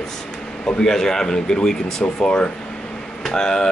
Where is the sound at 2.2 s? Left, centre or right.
Left.